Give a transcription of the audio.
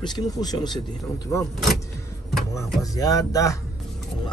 Por isso que não funciona o CD. Então vamos que vamos. Vamos lá, rapaziada. Vamos lá.